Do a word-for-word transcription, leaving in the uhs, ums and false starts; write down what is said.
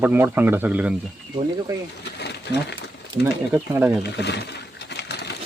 पण मोठ फांगडा सगळे त्यांचं. दोन्ही तो काही. नाही, एकच फांगडा घ्यायचा कधी.